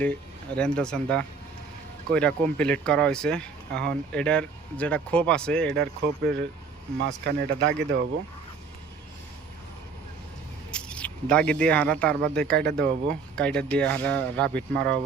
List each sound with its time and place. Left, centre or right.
0.0 s speech: centre
5.7 s speech: right
10.7 s speech: centre